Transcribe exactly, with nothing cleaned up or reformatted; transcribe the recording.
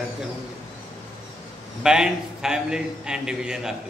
रहते होंगे। Bands, families and division of.